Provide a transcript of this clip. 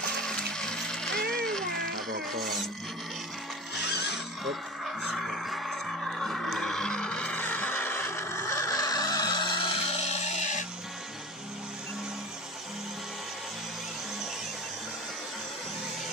Gak apa-apa. Hop.